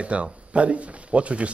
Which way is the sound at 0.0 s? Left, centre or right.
Right.